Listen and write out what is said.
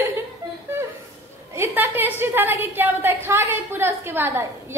इतना टेस्टी था ना कि क्या बताए, खा गई पूरा। उसके बाद।